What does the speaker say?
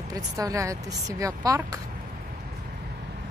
Представляет из себя парк.